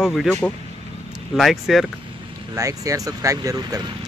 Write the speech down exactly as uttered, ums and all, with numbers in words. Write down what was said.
Video को like share like share subscribe जरूर करना।